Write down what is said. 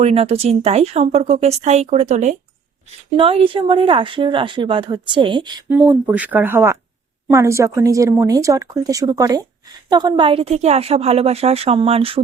পরিণত চিন্তাই সম্পর্ককে স্থায়ী করে তোলে। 9 ডিসেম্বরের আশীর্বাদ হচ্ছে মন পরিষ্কার হওয়া। মানুষ যখন নিজের মনে জট খুলতে শুরু করে, তখন বাইরে থেকে আসা ভালোবাসা, সম্মান।